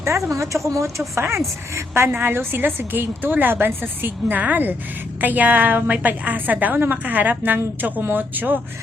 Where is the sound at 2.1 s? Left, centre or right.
Right.